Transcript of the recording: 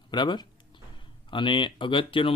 બરાબર? અને અગત્યનું.